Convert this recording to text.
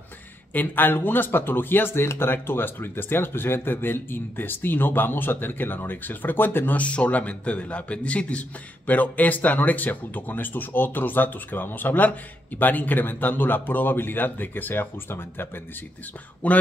En algunas patologías del tracto gastrointestinal, especialmente del intestino, vamos a tener que la anorexia es frecuente, no es solamente de la apendicitis, pero esta anorexia junto con estos otros datos que vamos a hablar van incrementando la probabilidad de que sea justamente apendicitis. Una